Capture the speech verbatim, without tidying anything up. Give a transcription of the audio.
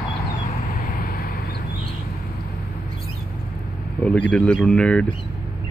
Oh, look at the little nerd.